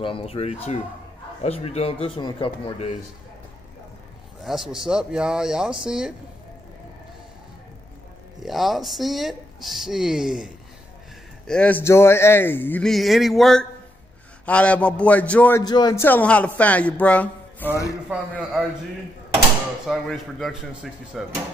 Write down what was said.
Almost ready too. I should be done with this one in a couple more days. That's what's up, y'all. Y'all see it? Y'all see it? Shit. That's Joy. Hey, you need any work? Holla at my boy Joy. Joy, and tell him how to find you, bro. You can find me on IG, Sideways Production 67.